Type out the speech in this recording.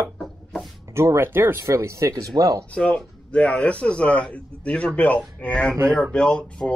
Door right there is fairly thick as well. So yeah, this is these are built, and they are built for.